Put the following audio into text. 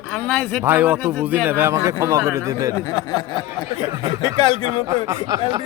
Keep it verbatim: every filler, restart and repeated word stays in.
ভাই অত বুঝি না ভাই, আমাকে ক্ষমা করে দেবেন। কালকের মতো।